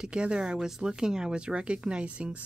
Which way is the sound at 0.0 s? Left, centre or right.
Centre.